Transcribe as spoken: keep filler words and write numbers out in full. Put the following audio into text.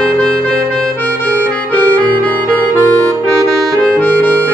(no speech)